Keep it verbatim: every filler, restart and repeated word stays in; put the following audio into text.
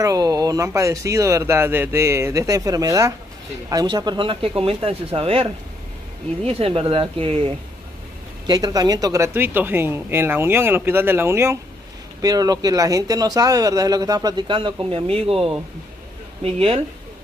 O, o no han padecido, ¿verdad?, de, de, de esta enfermedad. Sí. Hay muchas personas que comentan sin saber y dicen, ¿verdad?, que, que hay tratamientos gratuitos en, en la Unión, en el Hospital de la Unión. Pero lo que la gente no sabe, ¿verdad?, es lo que estamos platicando con mi amigo Miguel.